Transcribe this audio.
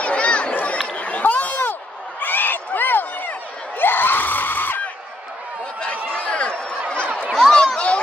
Oh! Will! Yeah! Back here!